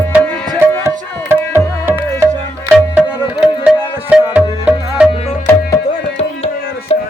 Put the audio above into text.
মিছে আশা তোর বন্ধু আর সাজে না গো, তোর বন্ধু আর।